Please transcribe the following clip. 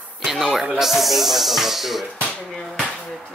In the works. I will have to build myself up to it.